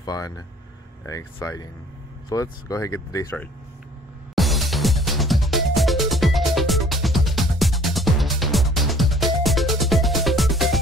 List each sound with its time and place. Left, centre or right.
0.0 s speech: centre
4.4 s music: centre